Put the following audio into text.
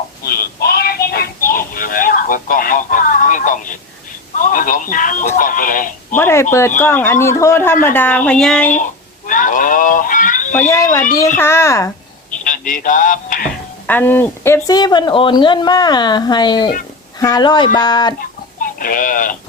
เปิดกล้องมาเปิดมือกล้องอยู่นี่ผมเปิดกล้องไปเลย บ่ได้เปิดกล้อง อันนี้โทรธรรมดาพ่อใหญ่ โอ้ พ่อใหญ่หวัดดีค่ะ สวัสดีครับ อัน FC เพิ่นโอนเงินมาให้500 บาท เออ